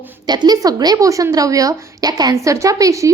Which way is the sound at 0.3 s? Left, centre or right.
Right.